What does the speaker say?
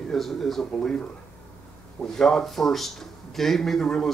As a believer. When God first gave me the realization.